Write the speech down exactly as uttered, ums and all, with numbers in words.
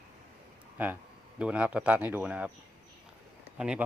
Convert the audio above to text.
อ่าดูนะครับสตาร์ทให้ดูนะครับ อันนี้